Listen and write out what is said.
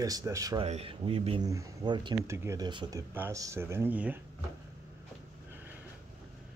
Yes, that's right. We've been working together for the past 7 years.